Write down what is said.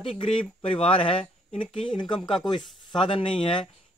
अति गरीब परिवार है, इनकी इनकम का कोई साधन नहीं है।